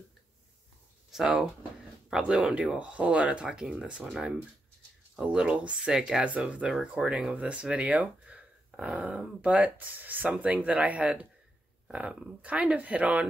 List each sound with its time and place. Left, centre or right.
2.3 s speech: right
6.2 s speech: right
7.2 s speech: right
10.3 s speech: right